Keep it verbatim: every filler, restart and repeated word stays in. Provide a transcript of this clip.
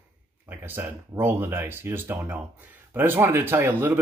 Like I said, roll the dice. You just don't know. But I just wanted to tell you a little bit.